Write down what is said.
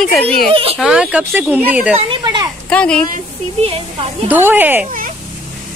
कर रही है। हाँ, कब से घूम रही है इधर। कहाँ गई? दो है।